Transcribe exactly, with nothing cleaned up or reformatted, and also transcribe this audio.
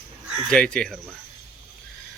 જય ચેહરમાં.